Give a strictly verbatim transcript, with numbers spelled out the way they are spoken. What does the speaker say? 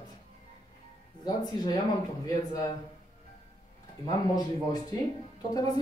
Z racji, że ja mam tą wiedzę i mam możliwości, to teraz